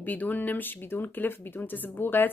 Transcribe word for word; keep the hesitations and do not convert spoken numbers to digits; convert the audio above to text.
بدون نمش، بدون كلف، بدون تصبغات.